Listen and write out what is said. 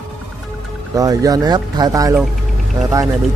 Rồi dân ép thay tay luôn. Tay này bị.